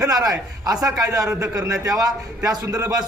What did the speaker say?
आहे असा कायदा रद्द करण्यात यावा. त्या संदर्भात.